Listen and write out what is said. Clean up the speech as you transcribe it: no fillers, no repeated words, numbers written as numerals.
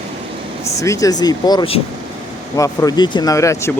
В Світязі і поруч в Афродіті навряд чи.